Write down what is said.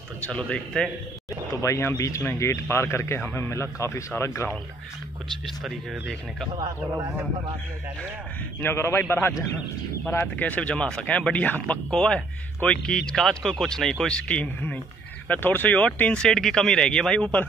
तो चलो देखते हैं। तो भाई यहाँ बीच में गेट पार करके हमें मिला काफ़ी सारा ग्राउंड, कुछ इस तरीके से देखने का। और अब हाँ करो भाई, बारात कैसे भी जमा सकें, बढ़िया पक्को है, कोई कीच काच कोई कुछ नहीं, कोई स्कीम नहीं। मैं थोड़ी सी और टीन सेट की कमी रह गई है भाई ऊपर।